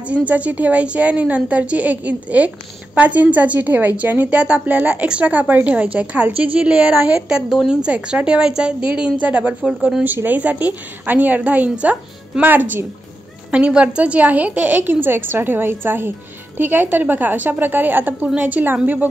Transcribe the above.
इंचाची ठेवायची आहे आणि नंतरची 1 इंच एक 5 इंचाची ठेवायची आणि त्यात आपल्याला एक्स्ट्रा कापड ठेवायचं आहे. खालची जी लेअर आहे त्यात 2 इंच एक्स्ट्रा ठेवायचं आहे, 1.5 inch double fold करून शिलाईसाठी आणि अर्धा इंच मार्जिन आणि वरचं जे आहे ते 1 इंच एक्स्ट्रा ठेवायचं आहे. ठीक आहे, तर बघा अशा प्रकारे आता पूर्ण याची लांबी.